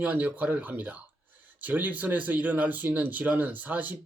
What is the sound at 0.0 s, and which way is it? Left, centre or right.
Speech, right.